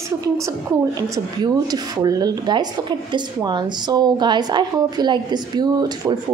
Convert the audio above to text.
Looking so cool and so beautiful. Guys, look at this one. So guys, I hope you like this beautiful.